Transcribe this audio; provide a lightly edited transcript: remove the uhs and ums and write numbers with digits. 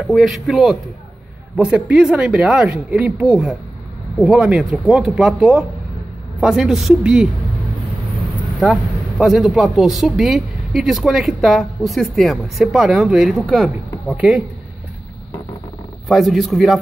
O eixo piloto. Você pisa na embreagem, ele empurra o rolamento contra o platô, fazendo subir, tá? Fazendo o platô subir e desconectar o sistema, separando ele do câmbio, ok? Faz o disco virar.